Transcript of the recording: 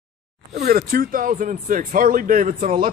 And we got a 2006 Harley Davidson.